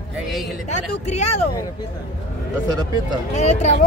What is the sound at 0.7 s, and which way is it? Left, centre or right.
Speech, left.